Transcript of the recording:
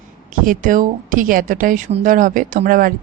খেতেও ঠিক এতটাই সুন্দর হবে। তোমরা বাড়িতে।